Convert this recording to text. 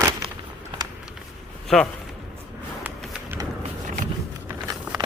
자.